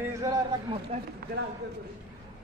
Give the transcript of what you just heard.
నాకు మొత్తం.